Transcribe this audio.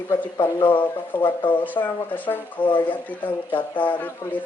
ปฏิปันโน ภะคะวะโต สาวกสังโฆ ยะทิทัง จัตตาริ ปุริ